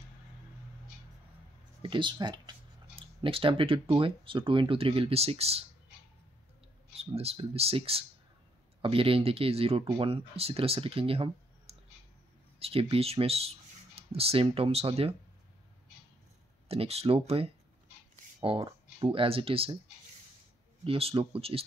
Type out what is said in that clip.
It is varied. Next amplitude 2 है, so 2 into 3 will be 6, so this will be 6. अब ये range देखिए 0 to 1 इसी तरह से रखेंगे हम, इसके बीच में the same terms are there, then एक स्लोप है और 2 as it is है, ये स्लोप कुछ इस।